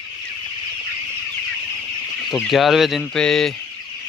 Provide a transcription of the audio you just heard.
तो 11वें दिन पे।